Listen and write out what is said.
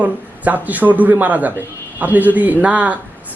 যাত্রী সহ ডুবে মারা যাবে। আপনি যদি না